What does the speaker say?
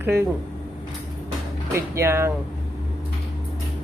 ครึ่ง กรีดยาง